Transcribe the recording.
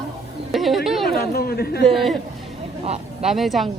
안 너무네. 네. 아, 남해장.